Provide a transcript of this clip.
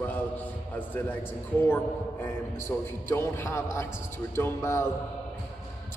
Well as the legs and core. So if you don't have access to a dumbbell,